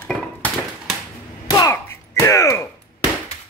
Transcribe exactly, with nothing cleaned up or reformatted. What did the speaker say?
Fuck you!